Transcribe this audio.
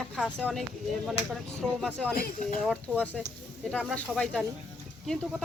আছে, অনেক মনে করেন শ্রম আছে, অনেক অর্থ আছে, এটা আমরা সবাই জানি। কিন্তু।